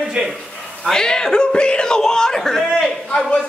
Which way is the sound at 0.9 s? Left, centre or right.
Centre.